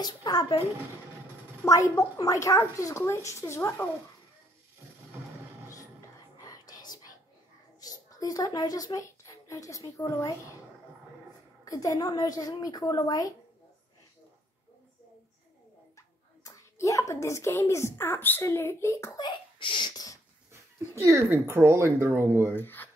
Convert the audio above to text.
This would happen. My character's glitched as well. Don't notice me. Just please don't notice me. Don't notice me crawl away. Because they're not noticing me crawl away. Yeah, but this game is absolutely glitched. You're even crawling the wrong way.